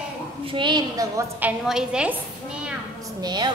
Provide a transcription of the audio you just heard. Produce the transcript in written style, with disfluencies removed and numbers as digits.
Train. What animal is this? Snail. Snail.